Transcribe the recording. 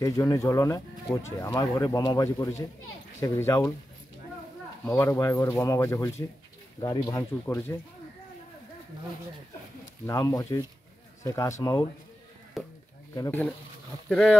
সেই জন্য জ্বলনে করছে। আমার ঘরে বোমাবাজি করেছে শেখ রিজাউল, মোবারক ভাইয়ের ঘরে বোমাবাজি হয়েছে, গাড়ি ভাঙচুর করেছে। নাম হচ্ছে শেখ আসমাউল। কেন? রাত্রে।